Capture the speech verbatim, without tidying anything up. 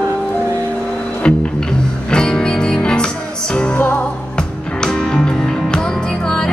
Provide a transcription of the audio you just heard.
Dimmi, dimmi se si può continuare.